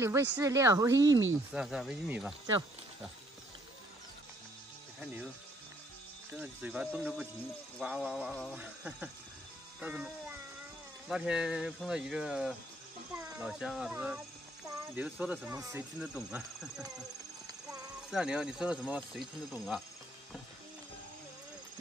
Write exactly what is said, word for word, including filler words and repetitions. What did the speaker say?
你喂饲料，喂玉米。是啊是啊，喂玉米吧。走。是啊。你看牛，真的嘴巴动个不停，哇哇哇哇哇！但是那天碰到一个老乡啊，他说牛说的什么谁听得懂啊？是啊，牛，你说的什么谁听得懂啊？